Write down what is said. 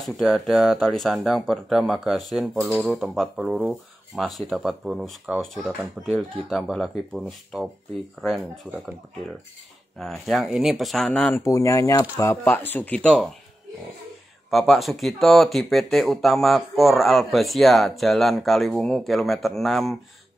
Sudah ada tali sandang, perda, magasin, peluru, tempat peluru, masih dapat bonus kaos Juragan Bedil, ditambah lagi bonus topi keren Juragan Bedil. Nah, yang ini pesanan punyanya Bapak Sugito. Bapak Sugito di PT Utama Kor Albasia, Jalan Kaliwungu, kilometer 6,